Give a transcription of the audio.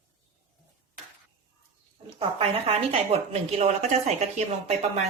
ต่อไปนะคะ นี่ไก่บด1 กิโลแล้วก็จะใส่กระเทียมลงไปประมาณ